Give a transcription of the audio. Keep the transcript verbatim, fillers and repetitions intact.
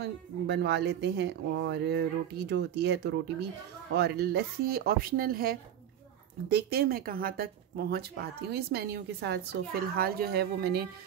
बनवा लेते हैं और रोटी जो होती है तो रोटी भी, और लस्सी ऑप्शनल है। देखते हैं मैं कहाँ तक पहुँच पाती हूँ इस मेन्यू के साथ। सो फ़िलहाल जो है वो मैंने।